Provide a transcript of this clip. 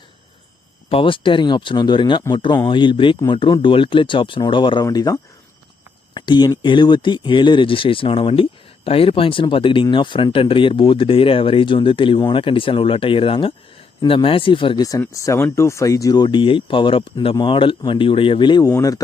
Power steering option வந்து வருங்க. மற்றும் ஆயில் பிரேக் மற்றும் டுவல் கிளச் ஆப்ஷனோட வர்ற வண்டி தான். TN 77 ரெஜிஸ்ட்ரேஷனான வண்டி. டயர் பாயிண்ட்ஸ்னு பார்த்துக்கிட்டிங்கன்னா front and rear both tyre average வந்து தெளிவான கண்டிஷனில் உள்ள டயர் தாங்க. இந்த Massey Ferguson 7250 DI power up இந்த மாடல் வண்டியுடைய விலை ஓனர்.